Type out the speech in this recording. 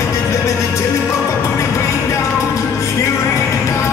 Till it broke up when it rained down, it rained down.